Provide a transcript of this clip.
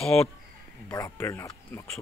बहुत बड़ा प्रेरणात्मक।